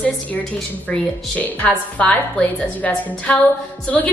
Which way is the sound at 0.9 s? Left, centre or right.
Centre.